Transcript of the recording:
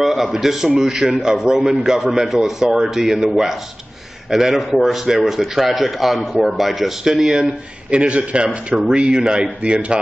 Of the dissolution of Roman governmental authority in the West. And then, of course, there was the tragic encore by Justinian in his attempt to reunite the entire